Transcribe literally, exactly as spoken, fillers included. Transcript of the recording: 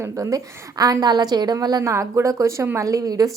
ఉంటుంది. అండ్ అలా చేయడం వల్ల నాకు కూడా కొంచెం మళ్ళీ వీడియోస్.